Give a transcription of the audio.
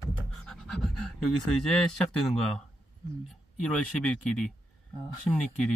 여기서 이제 시작되는 거야. 1월 10일 길이, 십리길이.